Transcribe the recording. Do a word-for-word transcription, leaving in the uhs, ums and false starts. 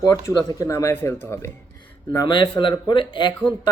পর চুলা থেকে নামায় ফেলতে হবে। নামায় ফেলার পরে এখন।